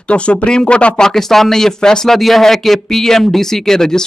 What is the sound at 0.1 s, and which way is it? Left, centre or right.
Speech, left.